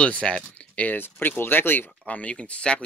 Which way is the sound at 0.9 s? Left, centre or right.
Left.